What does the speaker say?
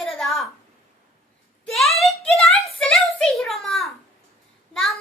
தேவைக்குதான் செலவு செய்கிறோமா? நாம்?